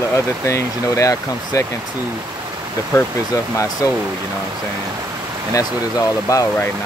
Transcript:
The other things, you know, that come second to the purpose of my soul, you know what I'm saying? And that's what it's all about right now.